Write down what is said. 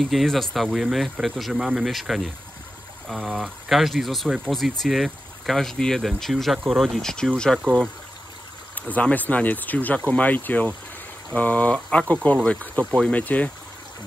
Nikde nezastavujeme, pretože máme meškanie. A každý zo svojej pozície, každý jeden, či už ako rodič, či už ako zamestnanec, či už ako majiteľ, akokoľvek to pojmete,